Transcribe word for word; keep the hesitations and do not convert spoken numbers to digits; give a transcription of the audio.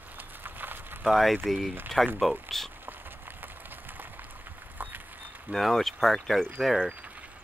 by the tugboats. Now it's parked out there.